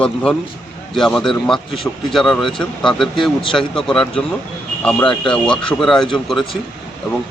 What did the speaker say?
বন্ধন যে আমাদের মাতৃশক্তি যারা রয়েছেন তাদেরকে উৎসাহিত করার জন্য আমরা একটা ওয়ার্কশপের আয়োজন করেছি এবং।